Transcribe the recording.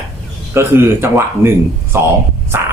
ก็คือจังหวะ 1 2 3